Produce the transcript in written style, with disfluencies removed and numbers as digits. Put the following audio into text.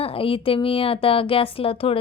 इथे मी आता गॅसला थोडं.